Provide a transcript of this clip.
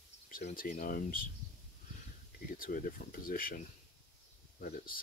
17 ohms. Kick it to a different position. Let it